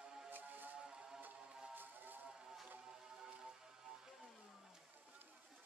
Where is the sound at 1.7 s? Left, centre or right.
Right.